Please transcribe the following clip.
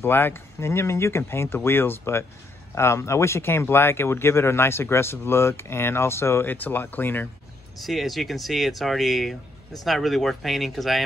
Black, and I mean, you can paint the wheels, but I wish it came black. It would give it a nice aggressive look, and also it's a lot cleaner. See, as you can see, it's not really worth painting because I